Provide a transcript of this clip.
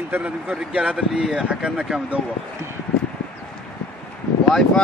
انترنت، يمكن الرجال هذا اللي حكى لنا كان مدوخ. واي فاي.